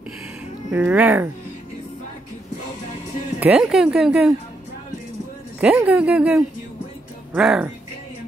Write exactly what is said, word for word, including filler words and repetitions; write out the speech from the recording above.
Rawr. Come, come, come, come. Come, come, come, come. Rawr.